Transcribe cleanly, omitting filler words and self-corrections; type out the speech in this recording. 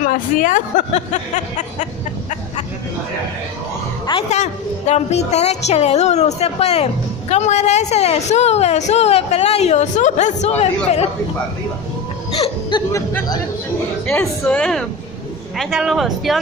Demasiado. Ahí está, don Peter, échele duro, usted puede. ¿Cómo era ese de sube, sube, Pelayo, sube, sube, Pelayo? Para arriba. Sube, Pelayo, sube. Eso es. Ahí están los ostiones.